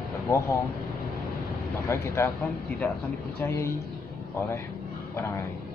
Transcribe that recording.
Berbohong, maka kita tidak akan dipercayai oleh orang lain.